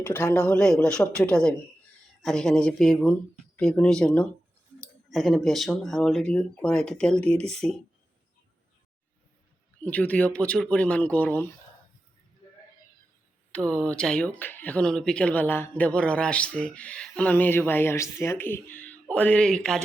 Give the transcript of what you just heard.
একটু ঠান্ডা হলে এগুলো সব ছুটে যাবে। আর এখানে যে বেগুনের জন্য আর এখানে বেসন, আর অলরেডি কড়াইতে তেল দিয়ে দিছি। যদিও প্রচুর পরিমাণ গরম, তো যাই হোক, এখন হলো বিকেলবেলা, দেবররা আসছে, আমার মেজো ভাই আসছে আর কি, ওদের এই কাজ।